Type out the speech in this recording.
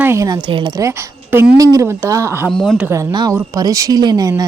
ಏನಂತ ಹೇಳಿದ್ರೆ, ಪೆಂಡಿಂಗ್ ಇರುವಂತಹ ಅಮೌಂಟ್ಗಳನ್ನು ಅವರು ಪರಿಶೀಲನೆಯನ್ನು.